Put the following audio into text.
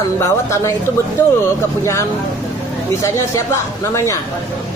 Bahwa tanah itu betul kepunyaan misalnya siapa namanya?